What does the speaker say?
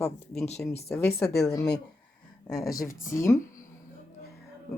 В інше місце. Висадили ми живці.